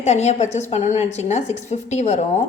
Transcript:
தனியாக பர்ச்சேஸ் பண்ணணும்னு நினச்சிங்கன்னா 650 வரும்.